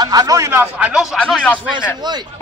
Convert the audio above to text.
I know you're not. I know you're not saying that. White.